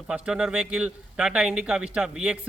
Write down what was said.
First owner vehicle, Tata Indica Vista VX.